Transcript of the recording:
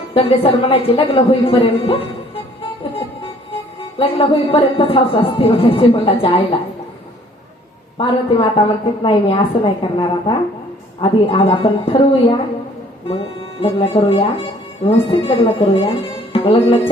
दगडे sir म्हणायचे, लग्न होईपर्यंत, लग्न होईपर्यंतच हौस असते म्हणायचे मुलाच्या आईला. पार्वती माता म्हणते, नाही, मी असं नाही करणार आता. आधी आज आपण ठरवूया, मग लग्न करूया, व्यवस्थित लग्न करूया. मग लग्न.